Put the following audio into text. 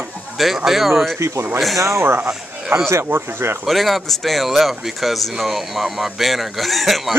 They Are the millage people in right now, or how does that work exactly? Well, they're gonna have to stay in left because, you know, my banner, my